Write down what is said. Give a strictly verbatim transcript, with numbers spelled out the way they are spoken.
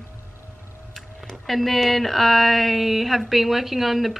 And then I have been working on the